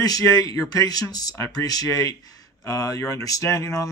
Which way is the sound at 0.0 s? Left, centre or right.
Left.